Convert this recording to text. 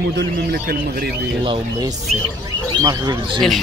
مدن المملكة المغربية. اللهم يسر. مرحبا بالجميع.